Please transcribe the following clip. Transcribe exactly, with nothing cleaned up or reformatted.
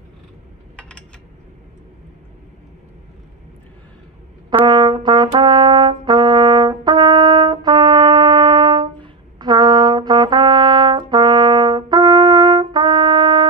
(no speech)